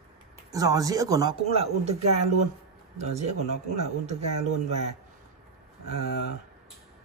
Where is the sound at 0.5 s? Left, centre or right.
Centre.